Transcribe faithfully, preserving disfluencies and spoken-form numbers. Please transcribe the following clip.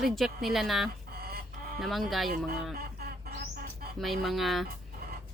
Reject nila na na mangga, yung mga may mga.